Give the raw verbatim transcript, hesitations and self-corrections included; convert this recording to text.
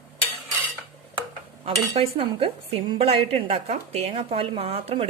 അവൽ പായസം നമുക്ക് സിമ്പിളായിട്ട് ഉണ്ടാക്കാം. തേങ്ങാപ്പാൽ മാത്രം.